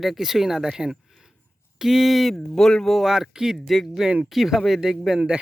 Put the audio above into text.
এটা কিছুই না। দেখেন কি বলবো আর কি দেখবেন, কিভাবে দেখবেন।